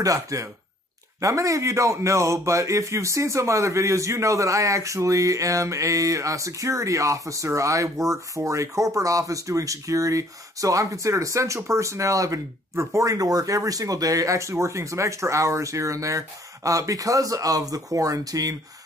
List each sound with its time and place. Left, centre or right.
0.0 s a man's voice: right